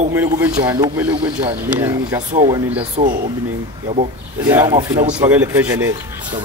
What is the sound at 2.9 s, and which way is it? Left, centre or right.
Speech, right.